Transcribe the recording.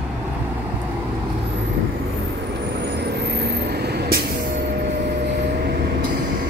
(no speech)